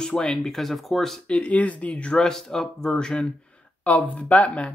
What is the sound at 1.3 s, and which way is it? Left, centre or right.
Speech, left.